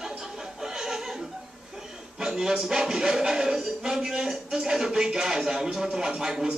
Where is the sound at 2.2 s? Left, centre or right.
Centre.